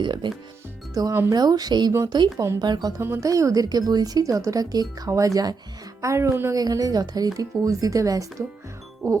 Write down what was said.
যাবে। তো আমরাও সেই মতোই পম্পার কথা মতোই ওদেরকে বলছি যতটা কেক খাওয়া যায়। আর রৌনক এখানে যথারীতি পোজ দিতে ব্যস্ত। ও।